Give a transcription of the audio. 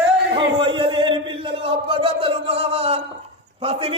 అయ్యలేని పిల్లలు అబ్బగతలు బావా. పసి.